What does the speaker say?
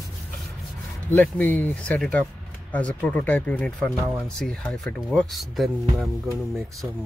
Let me set it up as a prototype unit for now and see how if it works. Then I'm going to make some